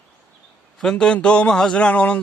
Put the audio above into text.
Fındığın doğumu Haziran 10'unda.